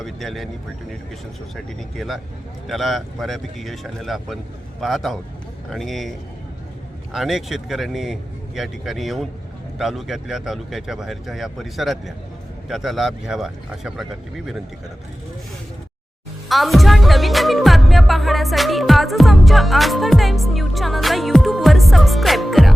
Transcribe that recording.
महाविद्यालयांनी, फलटण एज्युकेशन सोसायटीने केला, त्याला बऱ्यापैकी यश आलेलं आपण पाहत आहोत आणि अनेक शेतकऱ्यांनी या ठिकाणी येऊन तालुक्यातल्या, तालुक्याच्या बाहेरच्या या परिसरातल्या त्याचा लाभ घ्यावा अशा प्रकारची मी विनंती करत आहे. आमच्या नवीन नवीन बातम्या पाहण्यासाठी आजच आमच्या आस्था टाइम्स न्यूज चॅनलला यूट्यूबवर सबस्क्राईब करा.